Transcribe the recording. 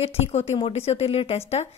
ये थिक होती है, मोटी सी होती है टेस्टा।